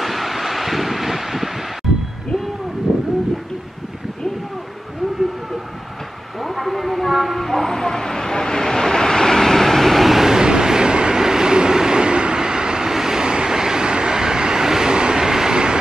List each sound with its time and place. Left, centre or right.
0.0 s wind: centre
6.4 s vehicle: centre
10.2 s train: centre